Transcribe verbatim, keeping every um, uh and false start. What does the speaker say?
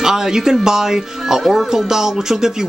Uh, you can buy an Oracle doll, which will give you